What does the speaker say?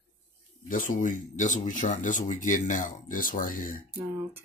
That's what we trying. That's what we getting out. This right here. Oh, okay.